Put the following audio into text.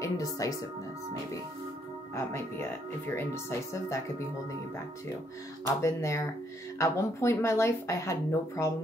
Indecisiveness, maybe. That might be it. If you're indecisive, that could be holding you back too. I've been there. At one point in my life, I had no problem.